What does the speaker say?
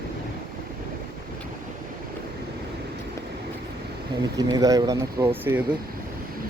എനിക്കിനി ഇതാ ഇവിടെ നിന്ന് ക്രോസ് ചെയ്ത്.